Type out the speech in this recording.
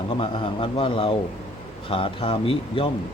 เข้ามา ahaṃ อันว่าเรา khādāmi ย่อม